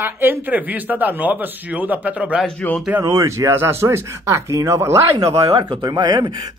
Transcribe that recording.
A entrevista da nova CEO da Petrobras de ontem à noite. E as ações lá em Nova York, eu tô em Miami,